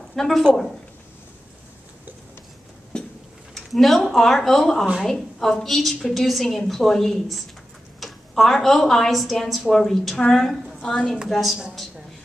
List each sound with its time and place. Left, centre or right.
0.1 s speech: centre
2.9 s a sound: centre
3.5 s a woman's voice: centre
10.9 s speech: centre
11.2 s a woman's voice: centre